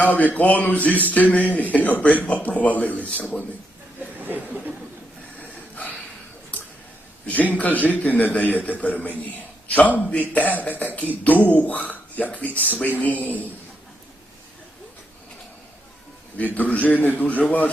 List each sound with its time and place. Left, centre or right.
0.0 s a man's voice: left
4.0 s speech: right
5.4 s a sound: left
7.3 s a man's voice: left
16.6 s a man's voice: left